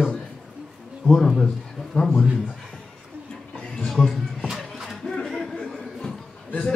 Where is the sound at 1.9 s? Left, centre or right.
Left.